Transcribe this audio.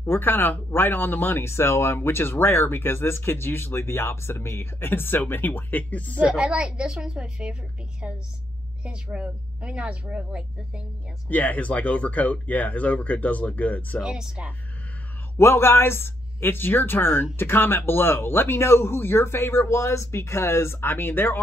We're kind of right on the money, so which is rare because this kid's usually the opposite of me in so many ways. So. But I like this one's my favorite because his robe. I mean, not his robe, like the thing he has on. Yeah, his like overcoat. Yeah, his overcoat does look good. So. And his staff. Well, guys, it's your turn to comment below. Let me know who your favorite was because, I mean, there are